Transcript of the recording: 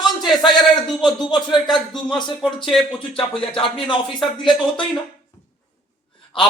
বলছে এসআইআর এর 2 বছরের কাজ 2 মাসে করছে, প্রচুর চাপ হয়ে যাচ্ছে। আপনি না অফিসার দিলে তো হতোই না।